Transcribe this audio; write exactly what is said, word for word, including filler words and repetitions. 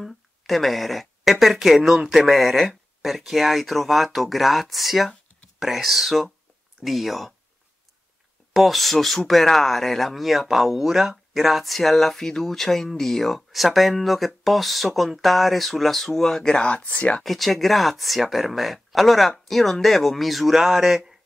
Temere. E perché non temere? Perché hai trovato grazia presso Dio. Posso superare la mia paura grazie alla fiducia in Dio, sapendo che posso contare sulla sua grazia, che c'è grazia per me. Allora io non devo misurare